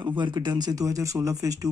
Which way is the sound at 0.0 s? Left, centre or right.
Right.